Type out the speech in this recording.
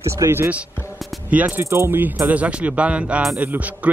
This place is. He actually told me that it's actually abandoned and it looks great.